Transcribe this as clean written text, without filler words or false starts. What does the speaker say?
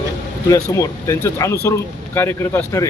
पुतळ्यासमोर त्यांचंच अनुसरून कार्य करत असणारे.